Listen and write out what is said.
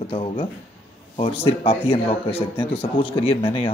पता होगा और सिर्फ आप ही अनलॉक कर सकते हैं। तो सपोज करिए मैंने यहाँ।